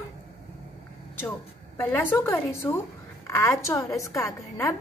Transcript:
જો, પહેલાં શું કરીશું? આ ચોરસ કાગળના